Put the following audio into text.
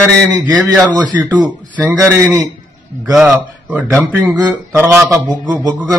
Singareni JVROC 2 Singareni dumping తర్వాత బొగ్గు.